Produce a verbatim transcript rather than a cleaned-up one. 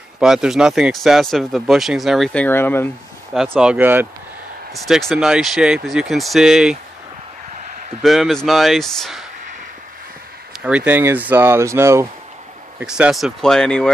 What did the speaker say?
But there's nothing excessive. The bushings and everything are in them, and that's all good. The stick's in nice shape, as you can see. The boom is nice. Everything is, uh, there's no excessive play anywhere.